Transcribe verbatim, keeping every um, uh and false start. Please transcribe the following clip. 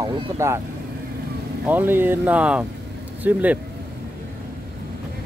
Look at that. Only in uh, Siem Reap.